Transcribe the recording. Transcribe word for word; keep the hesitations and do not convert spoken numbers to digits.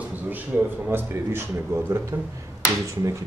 Smo završili, ovaj flomaster je više nego odvratan. Uzet ću neki.